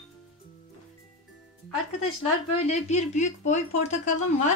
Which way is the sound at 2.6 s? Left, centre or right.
Left.